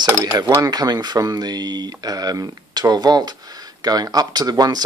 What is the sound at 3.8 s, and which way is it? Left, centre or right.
Speech, right.